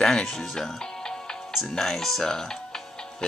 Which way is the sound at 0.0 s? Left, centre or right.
Centre.